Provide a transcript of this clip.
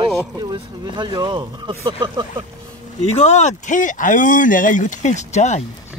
왜 살려? 이거 테일, 아유, 내가 이거 테일 진짜.